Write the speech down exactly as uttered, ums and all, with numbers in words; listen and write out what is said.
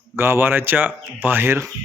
गाभाऱ्याच्या बाहेर.